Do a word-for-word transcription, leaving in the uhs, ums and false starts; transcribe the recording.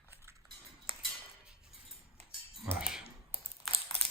Masz.